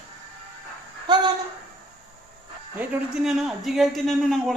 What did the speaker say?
ಹೋಗೋಣ. ಏಟ್ ಹೊಡಿತೀನಿ ನಾನು, ಅಜ್ಜಿಗೆ ಹೇಳ್ತೀನಿ ನಾನು, ನಂಗೆ.